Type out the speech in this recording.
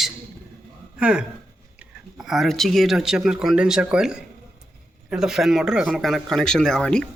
হ্যাঁ, আর হচ্ছে গিয়ে এটা হচ্ছে আপনার কন্ডেন্সার কয়েল। এটা তো ফ্যান মোটর, এখনও কানেকশন দেওয়া হয়নি।